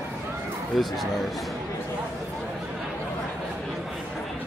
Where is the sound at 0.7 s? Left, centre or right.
Centre.